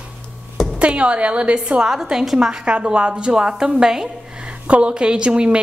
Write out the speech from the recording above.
Tem orela desse lado, tem que marcar do lado de lá também. Coloquei de 1,5.